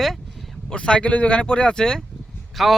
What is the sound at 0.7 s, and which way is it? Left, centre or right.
Speech, centre.